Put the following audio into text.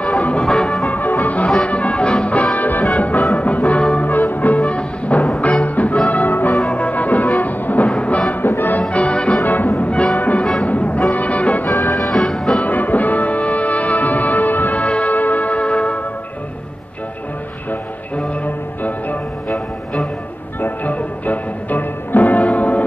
(no speech)